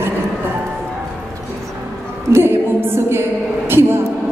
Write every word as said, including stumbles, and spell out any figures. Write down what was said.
않았다. 내 몸속에 피와.